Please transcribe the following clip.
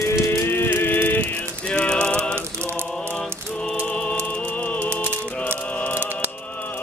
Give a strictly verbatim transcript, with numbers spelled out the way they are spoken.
Солнцу.